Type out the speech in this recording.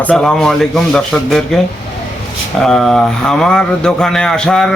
আসসালামু আলাইকুম দর্শকদেরকে। আমার দোকানে আসার